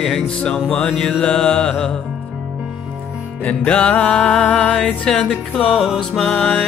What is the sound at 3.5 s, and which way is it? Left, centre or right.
Music, centre.